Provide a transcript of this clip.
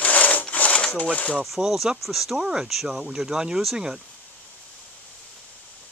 So it folds up for storage when you're done using it.